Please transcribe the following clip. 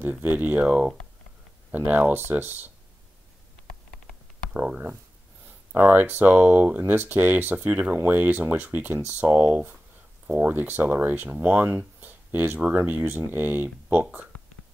The video analysis program. Alright, so in this case, a few different ways in which we can solve for the acceleration. One is we're going to be using a book.